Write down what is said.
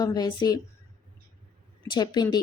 వేసి చెప్పింది.